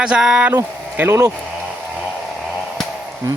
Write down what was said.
Sa ano, kay Lolo.